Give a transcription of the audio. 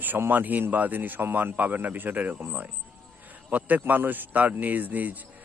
সম্মানহীন বা তিনি সম্মান পাবেন না, বিষয়টা এরকম নয়। প্রত্যেক মানুষ তার নিজ নিজ